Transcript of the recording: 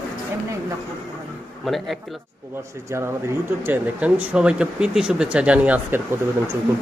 এমনি এগুলো করতে পারি। মানে এক ক্লাস প্রবাসী যারা আমাদের ইউটিউব চ্যানেল দেখছেন সবাইকে প্রীতি শুভেচ্ছা জানিয়ে আজকের প্রতিবেদন শুরু করছি।